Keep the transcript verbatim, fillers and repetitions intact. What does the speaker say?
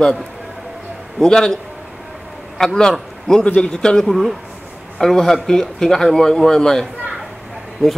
Bi njariñ ak lor mënut a jóge ci kenn ku dul alwahab, ki ki nga xam ne mooy mooy maye.